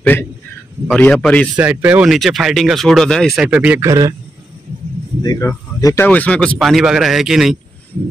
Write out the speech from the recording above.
पे। और यहाँ पर इस साइड पे वो नीचे फाइटिंग का शूट होता है, इस साइड पे भी एक घर है, देख रहे हो। देखता है वो इसमें कुछ पानी वगैरह है कि नहीं।